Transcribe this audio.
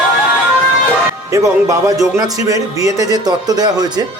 এবং বাবা যোগনাথ শিবের বিয়েতে যে তত্ত্ব দেওয়া হয়েছে।